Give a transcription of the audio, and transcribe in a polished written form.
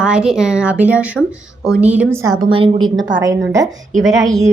അഭിലാഷും ഒനിയിലും സാബുമാനും കൂടി ഇരുന്ന് പറയുന്നുണ്ട്, ഇവരാ ഈ